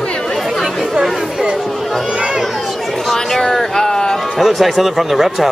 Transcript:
Connor, That looks like something from the reptile.